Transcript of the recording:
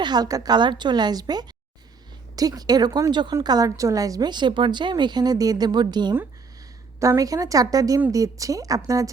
হালকা কালার চলে আসবে। ঠিক এরকম যখন কালার চলে আসবে সে পর্যায়ে আমি এখানে দিয়ে দেব ডিম। তো আমি এখানে 4টা ডিম দিচ্ছি, আপনারা।